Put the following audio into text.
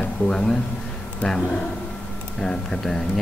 Cố gắng làm thật nhanh.